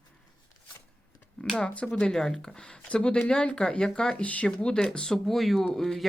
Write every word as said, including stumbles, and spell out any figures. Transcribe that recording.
Да, це буде лялька. Це буде лялька, яка іще буде собою, е,